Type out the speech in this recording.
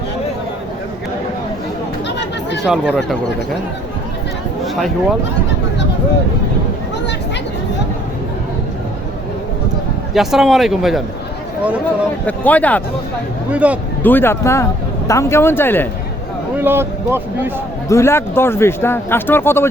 বিশাল বড় একটা গরু দেখেন, শাহিওয়াল। জি, আসসালামু আলাইকুম ভাইজান। এটা কয় দাঁত? দুই দাঁত। দুই দাঁত না? দাম কেমন চাইলেন? 2 লাখ 10-20। 2 লাখ 10-20 না? কাস্টমার কত?